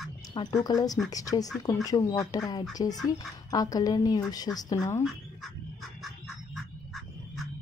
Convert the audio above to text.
ఆ two colours mix చేసి కొంచెం వాటర్ యాడ్ చేసి ఆ కలర్ని యూజ్ చేస్తున్నా.